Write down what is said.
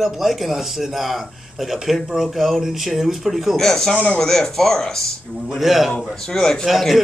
Up liking us, and like a pit broke out and shit. It was pretty cool. Yeah, some of them were there for us. We went over. So we were like fucking.